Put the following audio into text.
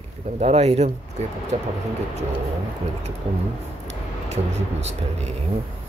그 다음에 나라 이름 꽤 복잡하게 생겼죠. 그래도 조금 익혀두시고 스펠링.